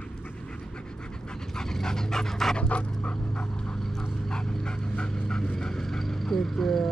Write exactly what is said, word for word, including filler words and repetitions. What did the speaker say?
Good girl.